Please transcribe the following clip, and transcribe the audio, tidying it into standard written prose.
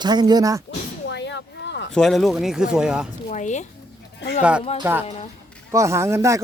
ใช้กันเยอะนะ อุ้ยสวยอ่ะพ่อ สวยเลยลูกอันนี้คือสวยเหรอ สวยสำหรับหนูว่าสวยนะ ก็หาเงินได้。